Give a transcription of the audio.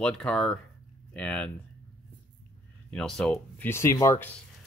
Blood car, and you know, so if you see marks